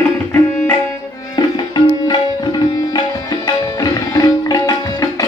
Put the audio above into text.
(no speech)